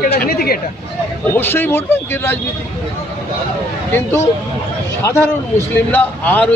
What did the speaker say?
রাজনীতি কি এটা? অবশ্যই ভোট ব্যাংকের রাজনীতি, কিন্তু সাধারণ মুসলিমরা আর।